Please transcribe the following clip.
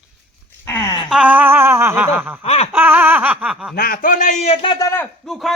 ના તો નહીં એટલે તને દુખાય.